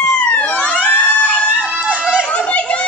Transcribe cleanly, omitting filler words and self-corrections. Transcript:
Oh my God!